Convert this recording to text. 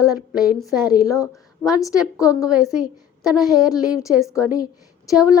Colour plain శారీలో one step కొంగు వేసి తన హెయిర్ లీవ్ చేసుకొని చెవుల.